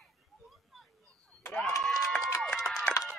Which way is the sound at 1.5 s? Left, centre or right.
Centre.